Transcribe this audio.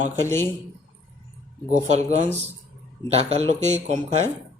নোয়াখালী, গোপালগঞ্জ, ঢাকার লোকে কম খায়।